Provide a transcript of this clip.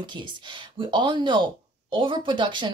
Kiss. We all know overproduction.